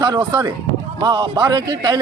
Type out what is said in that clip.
వస్తుంది. మా భార్యకి.